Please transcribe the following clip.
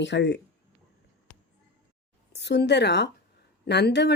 Sundara, Nandavana.